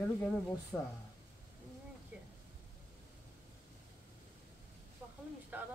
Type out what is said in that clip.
Gelir gelir bozsa. Bilmiyorum ki. Bakalım işte.